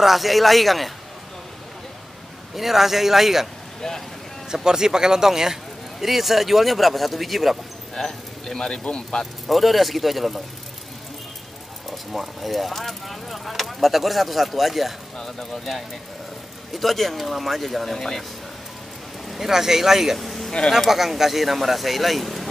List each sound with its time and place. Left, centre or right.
0.0 s speech: centre
2.5 s a man's voice: centre
4.6 s speech: centre
7.9 s speech: centre
9.2 s speech: centre
12.1 s speech: centre
15.1 s speech: centre
19.2 s speech: centre